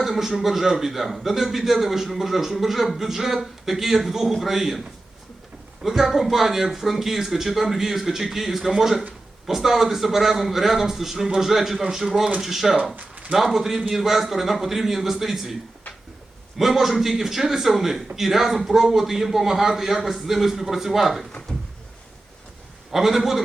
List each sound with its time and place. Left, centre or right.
0.0 s a man's voice: centre
5.8 s a man's voice: centre
13.0 s a sound: right
13.3 s a man's voice: centre
16.6 s a man's voice: centre
22.9 s a man's voice: centre